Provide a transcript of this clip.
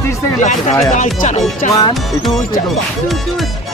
30 second আছে। 1 2 3 go.